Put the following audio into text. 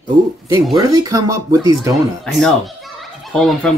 Oh, dang, where do they come up with these donuts? I know. Pull them from